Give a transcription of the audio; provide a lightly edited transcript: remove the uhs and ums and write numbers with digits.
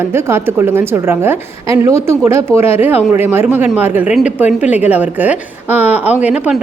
வந்து காத்துக்கொள்ளுங்கன்னு சொல்கிறாங்க. அண்ட் லோத்தும் கூட போகிறாரு. அவங்களுடைய மருமகன்மார்கள் 2 பெண் பிள்ளைகள் அவருக்கு. அவங்க என்ன பண்ணுறாங்க?